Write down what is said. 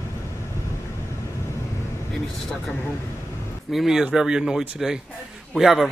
He needs to start coming home. Mimi is very annoyed today. We have a